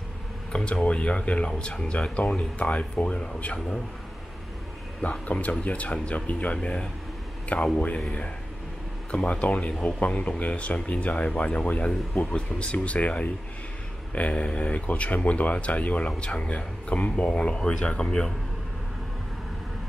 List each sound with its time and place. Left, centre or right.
0.7 s speech: left
5.2 s speech: left
9.1 s speech: left